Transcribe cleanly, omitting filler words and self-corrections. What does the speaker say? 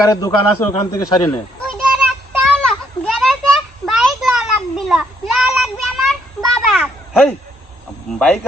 দোকান আছে, ওখান থেকে সারিয়ে নে। দুইটার একটা হলো গ্যারেজে বাইক লওয়া লাগবিল, লওয়া লাগবে আমার বাবা। হেই, বাইক।